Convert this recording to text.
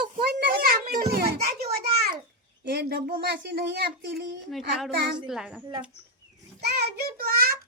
કોઈ નહીં આપતું ને. એ ડબ્બો માસી નહીં આપતી લી. મીઠાવડું મસ્ત લાગે. હજુ તો.